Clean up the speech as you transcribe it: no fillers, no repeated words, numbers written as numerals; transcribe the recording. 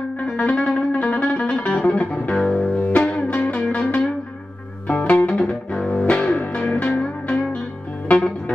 (no speech)